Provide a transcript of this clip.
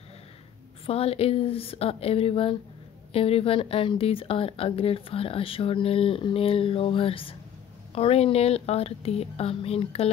Fall is everyone, and these are great for a short nail lovers. Orange nail are the main color.